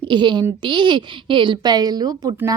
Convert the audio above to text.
ఏంటి ఎల్లిపాయలు పుట్నాలు.